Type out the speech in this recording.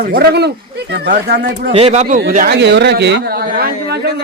ఏ బాపు, కొద్దిగా ఆగి, ఎవర్రాకి.